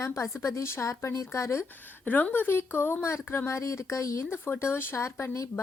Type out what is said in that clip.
Pasupathi share பண்ணியிருக்காரு. ரொம்பவே கோவமா இருக்கிற மாதிரி இருக்க இந்த போட்டோவை ஷேர் பண்ணி.